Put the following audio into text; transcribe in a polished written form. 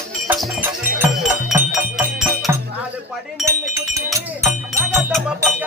நாலு படி நெல்லு குத்தி.